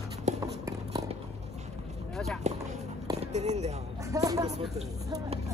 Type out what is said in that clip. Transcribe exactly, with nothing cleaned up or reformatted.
よっしゃ。やってねえんだよ。スイートスポットに。